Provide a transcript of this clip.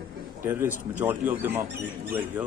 Terrorists, majority of them are who were here.